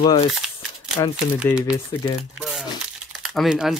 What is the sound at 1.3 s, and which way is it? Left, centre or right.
Speech, centre.